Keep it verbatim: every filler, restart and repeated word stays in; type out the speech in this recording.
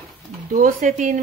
दो से तीन।